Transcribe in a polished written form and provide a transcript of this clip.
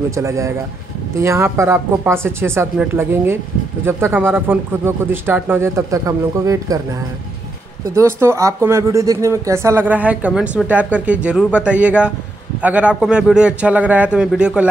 में चला जाएगा। तो यहाँ पर आपको 5 से 6-7 मिनट लगेंगे। तो जब तक हमारा फ़ोन खुद ब खुद स्टार्ट ना हो जाए तब तक हम लोगों को वेट करना है। तो दोस्तों आपको मैं वीडियो देखने में कैसा लग रहा है कमेंट्स में टाइप करके ज़रूर बताइएगा। अगर आपको मैं वीडियो अच्छा लग रहा है तो मैं वीडियो को